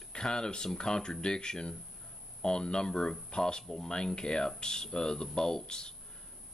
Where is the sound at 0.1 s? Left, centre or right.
Centre.